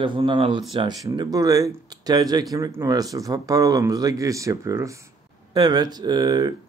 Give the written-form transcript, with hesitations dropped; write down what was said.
Telefondan anlatacağım şimdi. Buraya TC kimlik numarası, parolamızla giriş yapıyoruz. Evet.